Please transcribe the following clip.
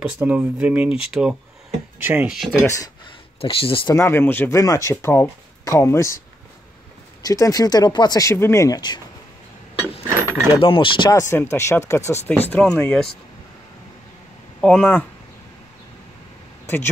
Postanowiłem wymienić to część. Teraz tak się zastanawiam, może wy macie pomysł, czy ten filtr opłaca się wymieniać. Bo wiadomo, z czasem ta siatka, co z tej strony jest, ona, te